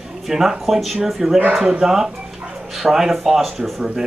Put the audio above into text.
If you're not quite sure if you're ready to adopt, try to foster for a bit.